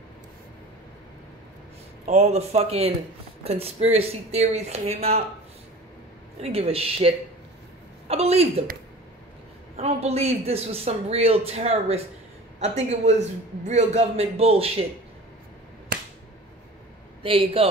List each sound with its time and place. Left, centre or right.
2.0 s a man's voice: right
6.4 s a man's voice: right
8.1 s a man's voice: right
9.8 s a man's voice: right
17.2 s a man's voice: right